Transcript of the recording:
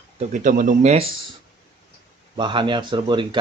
Untuk kita menumis bahan yang serba ringkas.